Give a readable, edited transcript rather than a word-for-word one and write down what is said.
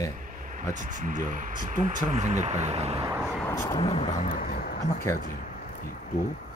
마치 진짜 쥐똥처럼 생겼다 해서 쥐똥나무를 한 것 같아요. 까맣게 아주 잎도.